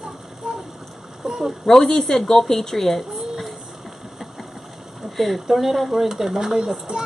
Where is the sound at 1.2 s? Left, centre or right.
Centre.